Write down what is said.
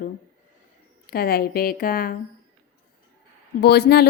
అది అయిపోయాక భోజనాలు.